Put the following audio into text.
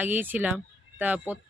লাগিয়েছিলাম। তা।